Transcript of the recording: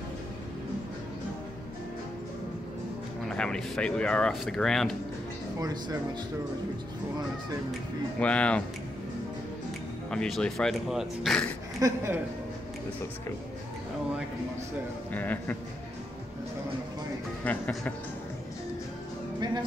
I wonder how many feet we are off the ground. 47 stories, which is 470 feet. Wow. I'm usually afraid of heights. This looks cool. I don't like it myself. Yeah. That's on a plane. Man,